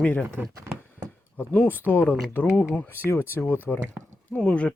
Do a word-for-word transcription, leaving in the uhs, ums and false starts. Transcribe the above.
Міряти одну сторону, другу, всі оці отвори. Ну, ми вже.